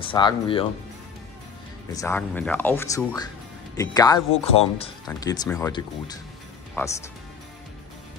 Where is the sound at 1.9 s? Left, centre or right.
Centre.